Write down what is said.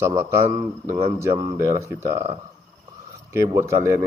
Samakan dengan jam daerah kita. Oke, buat kalian.